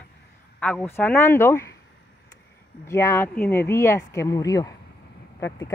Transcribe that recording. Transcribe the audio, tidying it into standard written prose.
aguzanando. Ya tiene días que murió. Prácticamente.